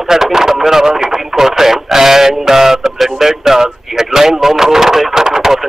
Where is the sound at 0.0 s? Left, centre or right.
Centre.